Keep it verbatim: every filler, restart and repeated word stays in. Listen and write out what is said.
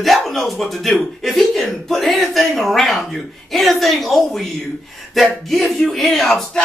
The devil knows what to do. If he can put anything around you, anything over you that gives you any obstacle,